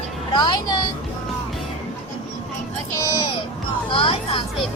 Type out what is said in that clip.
100โอเค 130